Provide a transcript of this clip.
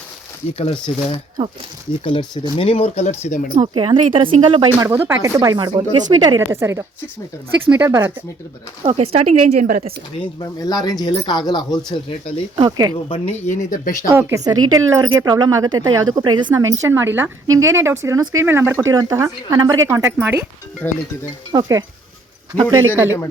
ಈ ಕಲರ್ಸ್ ಇದೆ. ಈ ಕಲರ್ಸ್ ಇದೆ, many more colours ಇದೆ ಮೇಡಮ್. ಓಕೆ, ಅಂದರೆ ಈ ಥರ ಸಿಂಗಲ್ಲು ಬೈ ಮಾಡ್ಬೋದು, ಪ್ಯಾಕೆಟು ಬೈ ಮಾಡ್ಬೋದು. ಎಷ್ಟು ಮೀಟರ್ ಇರುತ್ತೆ ಸರ್ ಇದು? 6 ಮೀಟರ್. 6 ಮೀಟರ್ ಬರುತ್ತೆ. ಮೀಟರ್ ಬರುತ್ತೆ. Okay, starting range ಏನು ಬರುತ್ತೆ sir? Range ma'am, ಎಲ್ಲ ರೇಂಜ್ ಹೇಳಕ್ ಆಗಲ್ಲ ಹೋಲ್ಸೇಲ್ ರೇಟ್ ಅಲ್ಲಿ. ನೀವು ಬನ್ನಿ, ಏನಿದೆ best. Okay sir, retail ಅವ್ರಿಗೆ ಪ್ರಾಬ್ಲಮ್ ಆಗುತ್ತೆ ಅಂತ ಯಾವುದಕ್ಕೂ ಪ್ರೈಸಸ್ನ ಮೆನ್ಷನ್ ಮಾಡಿಲ್ಲ. ನಿಮ್ಗೆ ಏನೇ ಡೌಟ್ಸ್ ಇದ್ರೂ ಸ್ಕ್ರೀನ್ ಮೇಲೆ ನಂಬರ್ ಕೊಟ್ಟಿರುವಂತಹ ಆ ನಂಬರ್ಗೆ ಕಾಂಟ್ಯಾಕ್ಟ್ ಮಾಡಿ. ಅಕ್ರಲಿಕ್ ಇದೆ. ಅಕ್ರಲಿಕಲ್ಲಿ.